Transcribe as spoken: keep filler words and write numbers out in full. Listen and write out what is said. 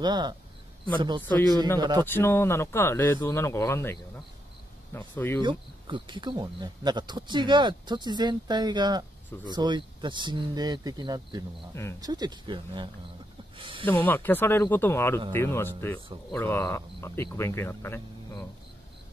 が、まあ、そのそういうなんか土地のなのか、霊道なのかわかんないけどな。なんかそういう。よく聞くもんね。なんか土地が、土地全体が、そうそうそう。そういった心霊的なっていうのは、うんちょいちょい聞くよね。でもまあ消されることもあるっていうのはちょっと、うん、俺は一個勉強になったね。うん。